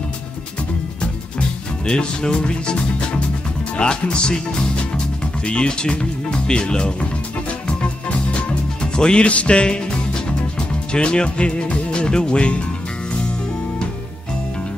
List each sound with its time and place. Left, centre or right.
1.9 s speech: left
7.6 s music: left
8.9 s speech: left
10.9 s speech: left